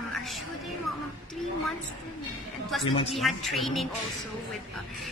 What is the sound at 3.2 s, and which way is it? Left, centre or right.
Speech, centre.